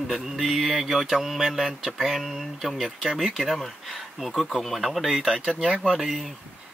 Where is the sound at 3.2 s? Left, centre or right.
Centre.